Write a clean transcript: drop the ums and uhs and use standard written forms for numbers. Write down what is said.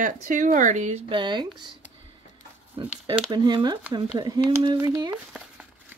Got two Hardee's bags. Let's open him up and put him over here.